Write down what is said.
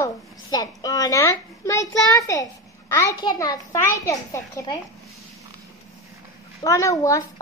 Said Anna. My glasses. I cannot find them, said Kipper. Anna was